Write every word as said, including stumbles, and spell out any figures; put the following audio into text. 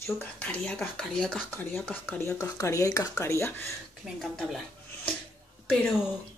Yo cascaría, cascaría, cascaría, cascaría, cascaría y cascaría, que me encanta hablar. Pero.